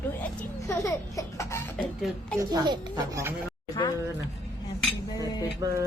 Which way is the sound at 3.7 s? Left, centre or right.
Centre.